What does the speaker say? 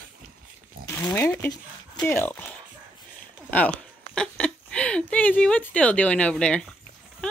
Where is Dill? Oh. Daisy, what's Dill doing over there?